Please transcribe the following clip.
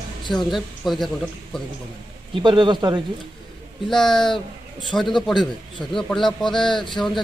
ସେ ଅନୁଯାୟୀ ପରୀକ୍ଷା କଣ୍ଡକ୍ଟ କରିବ ଗଭର୍ଣ୍ଣମେଣ୍ଟ। କିପରି ବ୍ୟବସ୍ଥା ରହିଛି? ପିଲା 100 ଦିନ ପଢ଼ିବେ, 100 ଦିନ ପଢ଼ିଲା ପରେ ସେ ଅନୁଯାୟୀ।